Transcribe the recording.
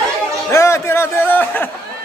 Tira, tira.